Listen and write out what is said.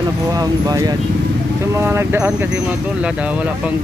Na po ang bayad. So mga nagdaan kasi mga kaunlad, wala pang